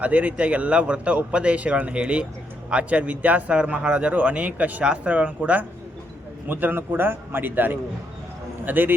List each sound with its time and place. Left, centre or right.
0.0 s a man's voice: right